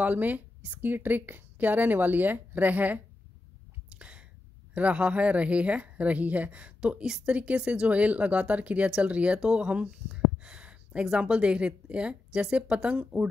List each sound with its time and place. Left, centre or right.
0.0 s a woman's voice: right
3.9 s a sound: centre
4.7 s a woman's voice: right
6.8 s a woman's voice: centre